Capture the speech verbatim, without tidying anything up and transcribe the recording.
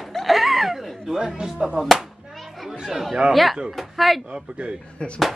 Doe, hè? Is papa nu. Ja, Ja, goed zo. Hard. Hoppakee.